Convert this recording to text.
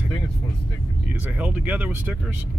I think it's full of stickers. Is it held together with stickers?